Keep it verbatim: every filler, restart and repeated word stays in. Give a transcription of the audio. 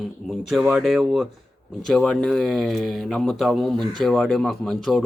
ముంచేవాడే ముంచేవాడిని నమ్ముతాము, ముంచేవాడే మాకు మంచోడు.